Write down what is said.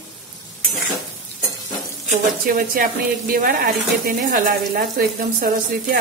તો વચ્ચે વચ્ચે આપણે એક બે વાર આ રીતે તેને હલાવેલા તો એકદમ સરસ રીતે.